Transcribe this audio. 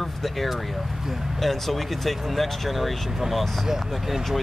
The area. And so we could take the next generation from us that can enjoy.